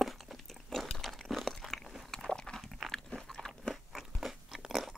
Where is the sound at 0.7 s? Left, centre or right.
Centre.